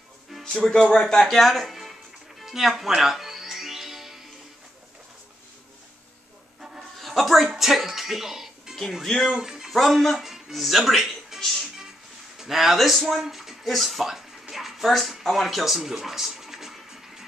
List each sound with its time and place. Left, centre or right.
0.5 s speech: centre
2.4 s music: centre
7.0 s music: centre
9.0 s speech: centre
9.3 s speech: centre
14.5 s a sound: centre